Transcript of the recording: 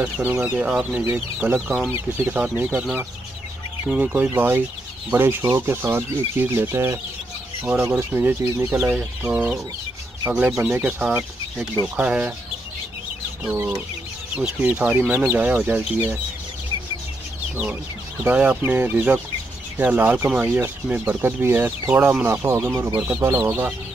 करूँगा कि आपने ये गलत काम किसी के साथ नहीं करना, क्योंकि कोई भाई बड़े शौक़ के साथ एक चीज़ लेता है और अगर उसमें ये चीज़ निकल आए तो अगले बंदे के साथ एक धोखा है, तो उसकी सारी मेहनत ज़ाया हो जाती है। तो खुदाया अपने रिज़्क़ या हलाल कमाई है, उसमें बरकत भी है, थोड़ा मुनाफा होगा मगर बरकत वाला होगा।